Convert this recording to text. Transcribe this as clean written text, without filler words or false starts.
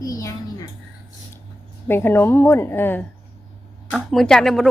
คือหยังนี่น่ะ เป็นขนมวุ้นเออ เอ้า มือจับได้บ่ลูก